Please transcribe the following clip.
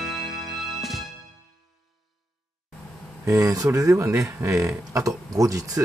それではね、あと後日。